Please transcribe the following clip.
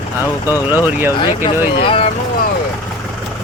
હા, હું કહું લહોરિયા મેકીને હોય જાય. નો આવે.